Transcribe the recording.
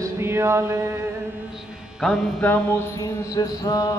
Celestiales, cantamos sin cesar.